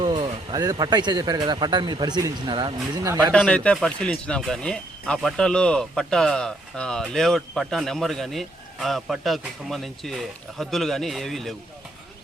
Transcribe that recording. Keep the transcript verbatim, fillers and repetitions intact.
అదేదో పట్టా ఇచ్చా చెప్పారు కదా, పట్టాను మీరు పరిశీలించినారా నిజంగా మీ పట్టానైతే పరిశీలించినాం, కానీ ఆ పట్టాలో పట్టా ఆ, లేఅవుట్ పట్టా నెంబర్ కానీ ఆ పట్టాకు సంబంధించి హద్దులు కానీ ఏవీ లేవు.